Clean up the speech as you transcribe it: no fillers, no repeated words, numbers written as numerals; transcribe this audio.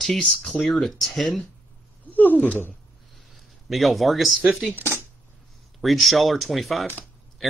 Tatis clear to 10. Ooh. Miguel Vargas, 50. Reed Schaller, 25.